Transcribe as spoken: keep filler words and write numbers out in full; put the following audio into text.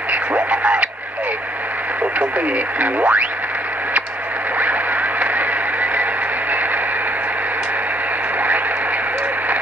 特に。